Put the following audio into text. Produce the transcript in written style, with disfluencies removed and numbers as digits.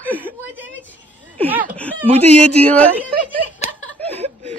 मुझे ये चाहिए बस।